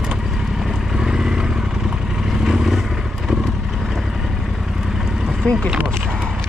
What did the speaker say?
I think it was.